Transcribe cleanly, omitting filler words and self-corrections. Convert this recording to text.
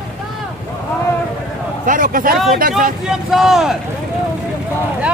Sir ఒక్కసారి photo sir.